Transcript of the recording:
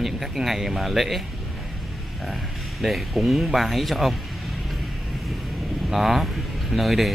Những các cái ngày mà lễ để cúng bái cho ông. Đó, nơi để.